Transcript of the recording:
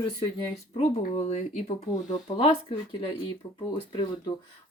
Вже сьогодні і спробували і по поводу ополаскивателя, і з приводу.